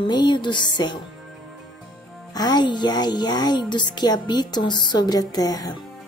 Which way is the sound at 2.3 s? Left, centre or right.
Centre.